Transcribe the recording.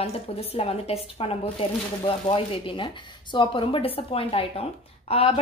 வந்த புதுசில் வந்து டெஸ்ட் பண்ணும்போது தெரிஞ்சது பாய் பேபின்னு. ஸோ அப்போ ரொம்ப டிசப்பாயிண்ட் ஆகிட்டோம். பட்.